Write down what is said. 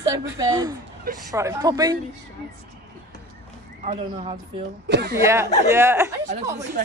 So prepared. Right, Poppy. I don't know how to feel. Yeah. I looked at the